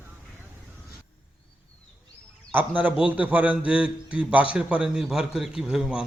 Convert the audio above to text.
আপনারা বলতে পারেন যে একটি বাঁশের পারে নির্ভর করে কীভাবে।